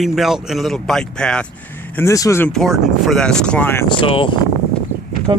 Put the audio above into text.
Green belt and a little bike path. And this was important for that client. So come.